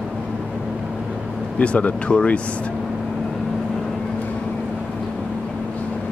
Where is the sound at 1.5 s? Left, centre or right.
Left.